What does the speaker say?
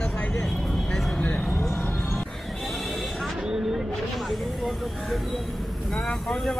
ना।